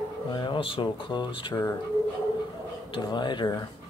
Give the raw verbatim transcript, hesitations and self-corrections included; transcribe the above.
I also closed her divider.